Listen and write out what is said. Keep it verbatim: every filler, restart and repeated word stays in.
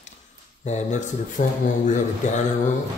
Now next to the front room, we have a dining room.